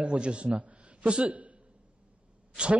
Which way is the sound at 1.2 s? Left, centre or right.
Right.